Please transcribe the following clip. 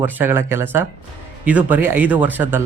ವರ್ಷಗಳ ಕೆಲಸ. ಇದು ಬರೀ 5 ವರ್ಷದ್ದಲ್ಲ.